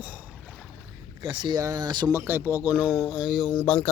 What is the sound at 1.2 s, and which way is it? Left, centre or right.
Speech, right.